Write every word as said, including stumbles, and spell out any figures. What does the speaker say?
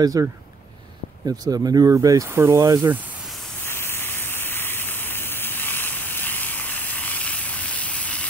It's a manure-based fertilizer.